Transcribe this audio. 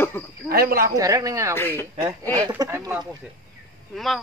Ayo mlaku. Jarang ning Ngawi. Ayo mlaku sik. Mah.